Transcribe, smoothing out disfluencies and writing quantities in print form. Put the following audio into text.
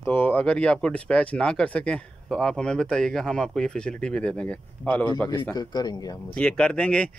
तो अगर ये आपको डिस्पैच ना कर सकें तो आप हमें बताइएगा, हम आपको ये फैसिलिटी भी दे देंगे ऑल ओवर पाकिस्तान। करेंगे हम। ये कर देंगे।